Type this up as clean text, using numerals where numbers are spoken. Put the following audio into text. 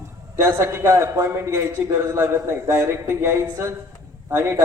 त्यासाठी काय अपॉइंटमेंट घ्यायची गरज लागत नाही, डायरेक्ट यायचं आणि.